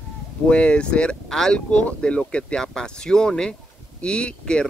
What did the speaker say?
Puede ser algo de lo que te apasione y que